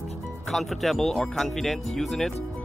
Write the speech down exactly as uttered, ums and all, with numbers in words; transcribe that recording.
comfortable or confident using it.